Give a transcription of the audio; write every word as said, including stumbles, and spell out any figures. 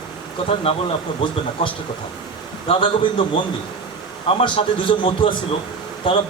কথা না বললে আপনার বুঝবেন না, কষ্টের কথা। রাধা গোবিন্দ মন্দির, আমার সাথে দুজন মতুয়া ছিল, তারা।